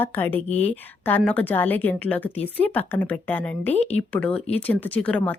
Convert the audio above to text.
కడిగి దాన్ని ఒక జాలి గింటలోకి తీసి పక్కన పెట్టానండి. ఇప్పుడు ఈ చింత చిగురు మొత్తం